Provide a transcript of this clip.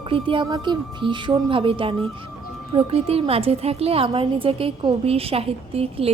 প্রকৃতি আমাকে ভীষণভাবে টানে। প্রকৃতির মাঝে থাকলে আমার নিজেকে কবি, সাহিত্যিক,